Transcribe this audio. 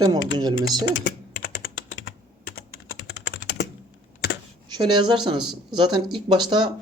Framework güncellemesi. Şöyle yazarsanız zaten ilk başta.